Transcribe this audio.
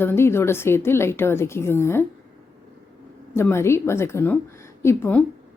வந்து இதோட சேர்த்து லைட்டாக வதக்கிக்கோங்க. இந்த மாதிரி வதக்கணும். இப்போ